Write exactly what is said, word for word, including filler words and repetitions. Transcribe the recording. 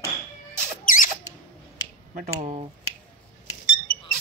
मिठू।